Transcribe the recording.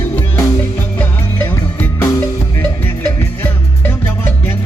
งามบางบางแอวดอกเห็ดแดงแดงเหลียวแหงงามน้ำเจ้าบ้านแขน